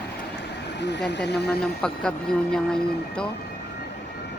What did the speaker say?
Ang ganda naman ng pagka-view niya ngayon to.